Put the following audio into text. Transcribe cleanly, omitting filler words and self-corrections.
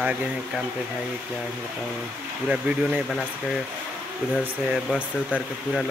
आ गए हैं काम पे भाई, क्या ही बताऊँ, पूरा वीडियो नहीं बना सके। उधर से बस से उतर के पूरा।